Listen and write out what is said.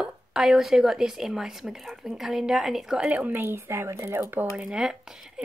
I also got this in my Smiggle Advent Calendar, and it's got a little maze there with a little ball in it. And